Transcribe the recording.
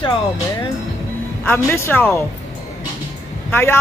Y'all, man. I miss y'all. How y'all?